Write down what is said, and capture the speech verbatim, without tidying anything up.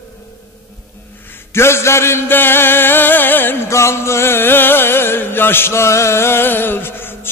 Gözlerimden kanlı yaşlar.